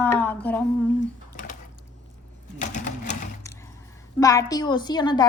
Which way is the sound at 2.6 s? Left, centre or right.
Left.